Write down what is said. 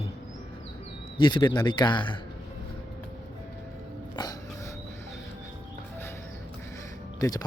21 นาฬิกา เดี๋ยวจะ